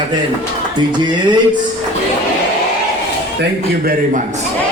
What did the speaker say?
Natin. PGH, thank you very much.